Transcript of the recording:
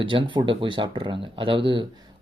Junk ஃபுட்டை போய் சாப்பிட்றாங்க. அதாவது